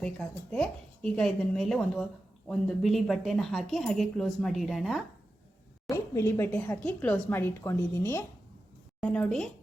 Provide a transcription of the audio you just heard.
ಬೇಕಾಗುತ್ತೆ. ಈಗ ಇದರ ಮೇಲೆ ಒಂದು ಬಿಳಿ ಬಟ್ಟೆನ ಹಾಕಿ ಹಾಗೆ ಕ್ಲೋಸ್ ಮಾಡಿ ಇಡೋಣ. ಬಿಳಿ ಬಟ್ಟೆ ಹಾಕಿ ಕ್ಲೋಸ್ ಮಾಡಿ ಇಟ್ಕೊಂಡಿದ್ದೀನಿ ನೋಡಿ.